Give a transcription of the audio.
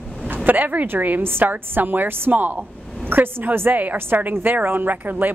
But every dream starts somewhere small. Chris and Jose are starting their own record label.